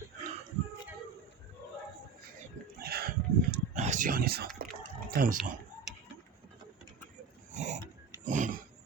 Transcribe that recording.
A gdzie oni są? Tam są.